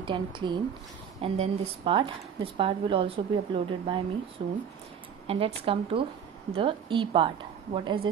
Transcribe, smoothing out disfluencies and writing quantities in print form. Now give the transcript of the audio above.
And clean. And then this part will also be uploaded by me soon. And let's come to the E part. What is this?